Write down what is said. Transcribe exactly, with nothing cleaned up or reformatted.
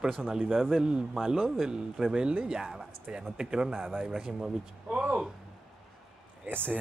Personalidad del malo, del rebelde, ya basta, ya no te creo nada, Ibrahimovic. Oh. Ese.